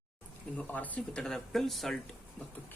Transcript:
ಇನ್ನು RCB ತಂಡದ Phil Salt ಮತ್ತು.